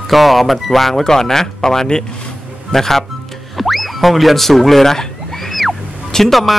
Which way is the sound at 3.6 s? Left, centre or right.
Centre.